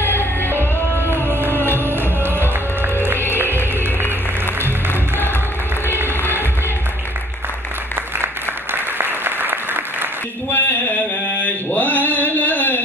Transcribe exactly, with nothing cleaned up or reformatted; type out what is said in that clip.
ولا.